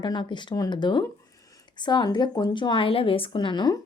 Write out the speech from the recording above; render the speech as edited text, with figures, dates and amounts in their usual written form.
నాకు ఇష్టం ఉండదు. సో అందుకే కొంచెం ఆయిలే వేసుకున్నాను.